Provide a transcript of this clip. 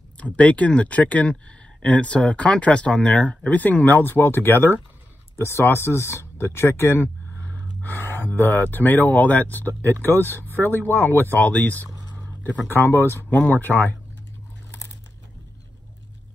The bacon, the chicken, and it's a contrast on there. Everything melds well together. The sauces, the chicken, the tomato, all that. It goes fairly well with all these different combos. One more try.